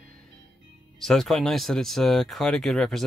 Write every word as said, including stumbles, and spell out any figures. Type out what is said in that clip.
So it's quite nice that it's uh, quite a good representation.